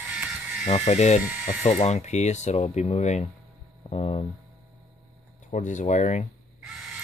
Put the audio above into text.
Now if I did a foot long piece, it'll be moving towards these wiring.